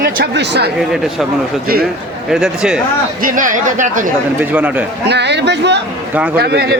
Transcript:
26 সাল। এটা 56 বছর জন্য। এটা যাচ্ছে? জি না, এটা দাঁতে নেই। দাঁতে বেচবা না ওটা? না, এটা বেচবো। গাঁ করে বেচবো।